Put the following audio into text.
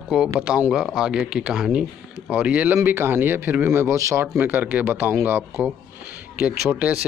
आपको बताऊंगा आगे की कहानी, और ये लंबी कहानी है, फिर भी मैं बहुत शॉर्ट में करके बताऊंगा आपको कि एक छोटे से।